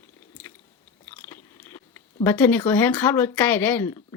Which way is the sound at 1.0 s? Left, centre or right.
Centre.